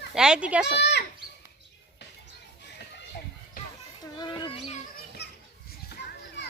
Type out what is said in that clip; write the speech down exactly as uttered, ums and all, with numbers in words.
এইদিকে আসো।